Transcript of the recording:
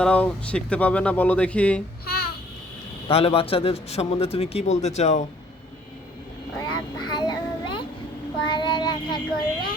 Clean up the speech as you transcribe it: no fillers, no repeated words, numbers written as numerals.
তারাও শিখতে পাবে না বলো দেখি? হ্যাঁ। তাহলে বাচ্চাদের সম্বন্ধে তুমি কি বলতে চাও? ওরা ভালোভাবে পড়ালেখা করবে।